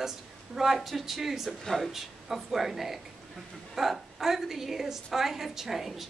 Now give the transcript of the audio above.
Right to choose approach of WONAC. But over the years I have changed.